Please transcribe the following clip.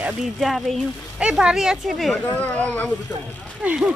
अभी जा रही हूँ। ए भारी अच्छे रे।